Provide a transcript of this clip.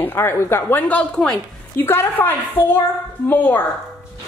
All right, we've got 1 gold coin. You've got to find 4 more.